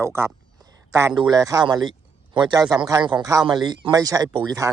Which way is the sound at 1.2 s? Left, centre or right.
Right.